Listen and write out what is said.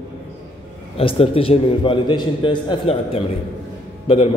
استنتجها من ال validation test أثناء التمرين بدل ما.